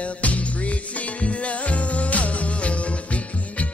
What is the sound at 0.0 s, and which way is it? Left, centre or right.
Music, left.